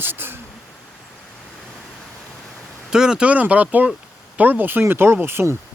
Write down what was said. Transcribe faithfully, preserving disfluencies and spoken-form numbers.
저거는 저거는 바로 돌 돌복숭입니다. 돌복숭.